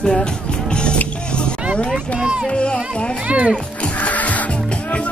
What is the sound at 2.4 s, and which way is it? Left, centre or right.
Speech, left.